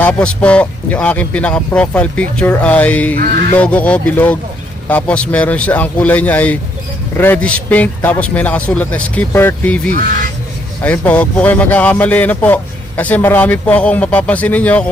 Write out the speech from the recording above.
Tapos po, yung aking pinaka-profile picture ay yung logo ko, bilog. Tapos meron siya, ang kulay niya ay reddish pink. Tapos may nakasulat na Skipper TV. Ayun po, huwag po kayo magkakamali. Ano po? Kasi marami po akong mapapansin ninyo.